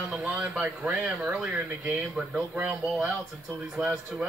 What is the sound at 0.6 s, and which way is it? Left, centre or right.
Speech, right.